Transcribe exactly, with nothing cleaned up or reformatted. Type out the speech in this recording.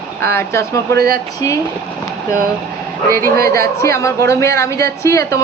আর চশমা পরে যাচ্ছি, তো রেডি হয়ে যাচ্ছি। আমার বড় মেয়ে আর আমি যাচ্ছি। আর তোমার।